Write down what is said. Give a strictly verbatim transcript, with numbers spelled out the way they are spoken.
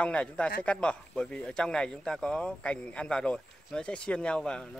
Trong này chúng ta sẽ cắt bỏ, bởi vì ở trong này chúng ta có cành ăn vào rồi, nó sẽ xiên nhau và nó.